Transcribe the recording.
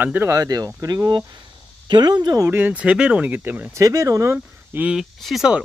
안 들어가야 돼요. 그리고 결론적으로 우리는 재배론이기 때문에 재배론은 이 시설.